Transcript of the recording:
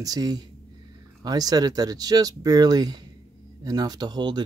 See, I set it that it's just barely enough to hold it.